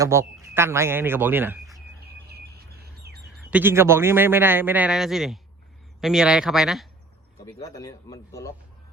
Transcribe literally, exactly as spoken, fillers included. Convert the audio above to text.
กระบอกกั้นไว้ไงนี่กระบอกนี่นะ ที่จริงกระบอกนี้ไม่ไม่ได้ไม่ได้อะไรนะสินี่ ไม่มีอะไรเข้าไปนะ ก็อีกแล้วตอนนี้มันตัวล็อก